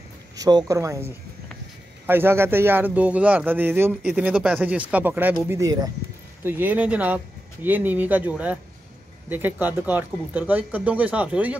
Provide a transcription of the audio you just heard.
शौक करवाएं जी। ऐसा कहते हैं यार 2000 का दे दो, इतने तो पैसे जिसका पकड़ा है वो भी दे रहा है। तो ये ने जनाब, ये नीवी का जोड़ा है। देखे कद काठ कबूतर का, कद्दों के हिसाब से, और ये।